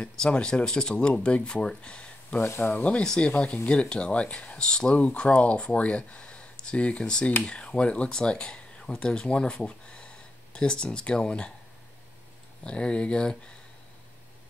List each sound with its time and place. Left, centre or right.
0.1 s speech: centre
2.6 s speech: left
2.9 s speech: centre
12.6 s speech: left